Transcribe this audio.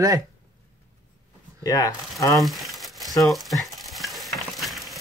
Today. Yeah. So.